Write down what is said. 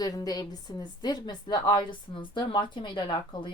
Üzerinde evlisinizdir. Mesela ayrısınızdır. Mahkeme ile alakalı.